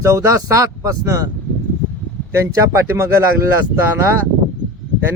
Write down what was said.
14/7पासनं त्यांच्या पाठीमागं लागलेलं असताना. त्यांनी.